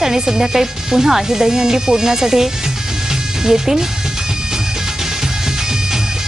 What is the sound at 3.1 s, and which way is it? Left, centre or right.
Music, centre.